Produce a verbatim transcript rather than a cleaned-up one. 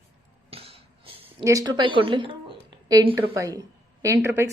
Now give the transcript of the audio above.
ಎಷ್ಟು ರೂಪಾಯಿ ಕೊಡಲಿ? ಎಂಟು ರೂಪಾಯಿ. ಎಂಟು ರೂಪಾಯಿಗೆ.